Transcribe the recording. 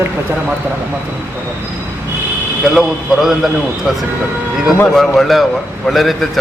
ಪ್ರಚಾರ ಮಾಡ್ತಾರ ಕುಮಾರಸ್ವಾಮಿ ಪರವಾಗಿ? ಎಲ್ಲ ಬರೋದ್ರಿಂದ ನೀವು ಉತ್ತರ ಸಿಗ್ತದೆ. ಈಗ ಒಳ್ಳೆ ಒಳ್ಳೆ ರೀತಿಯಲ್ಲಿ.